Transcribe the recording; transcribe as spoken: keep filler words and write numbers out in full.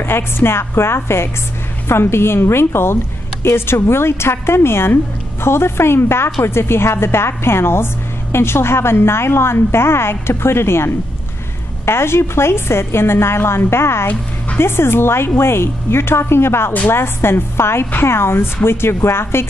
Xsnap graphics from being wrinkled is to really tuck them in, pull the frame backwards if you have the back panels, and she'll have a nylon bag to put it in. As you place it in the nylon bag, this is lightweight. You're talking about less than five pounds with your graphics.